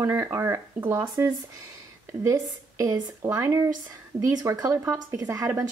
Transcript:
Corner are glosses. This is liners. These were ColourPops because I had a bunch